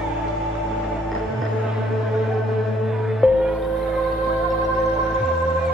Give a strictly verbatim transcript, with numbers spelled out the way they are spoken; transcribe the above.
(no speech)